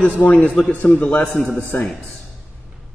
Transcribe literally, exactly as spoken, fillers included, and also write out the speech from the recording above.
This morning is look at some of the lessons of the saints.